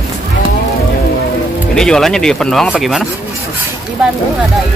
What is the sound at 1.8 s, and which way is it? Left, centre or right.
Speech, centre.